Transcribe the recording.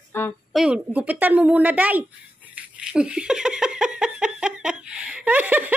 Ah, uy, gupitan mo muna, day.